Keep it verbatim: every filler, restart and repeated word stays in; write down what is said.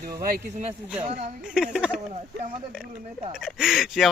ভাই, কিছু মেসেজ দাও। আমি কিছু মেসেজ দেবো না, সে আমাদের গুরু নেতা। সে।